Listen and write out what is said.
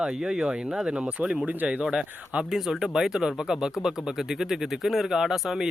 ஐயோ என்ன அது நம்ம சோலி முடிஞ்ச இதோட அப்படின்னு சொல்லிட்டு பயத்தில் ஒரு பக்கம் பக்கு பக்கு பக்கு திக்கு திக்கு திக்குன்னு இருக்கு. ஆடா சாமி.